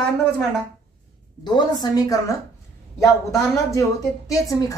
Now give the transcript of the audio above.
अर्णवच मांडा. दोन समीकरण या उदाहरणात जे होते तेच मी.